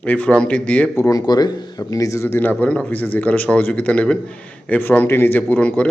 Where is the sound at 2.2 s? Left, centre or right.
Left.